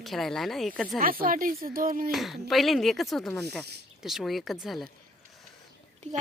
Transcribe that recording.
खेळायला ना एकच झाली. असं वाटायचं दोन होईल पण. पहिल्यांदा एकच होतं म्हणत्या, त्याच्यामुळे एकच झालं.